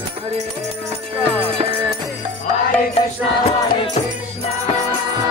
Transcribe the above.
Hare. Hare Krishna, Hare Krishna.